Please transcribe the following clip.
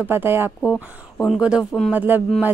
पता है आपको, उनको तो मतलब।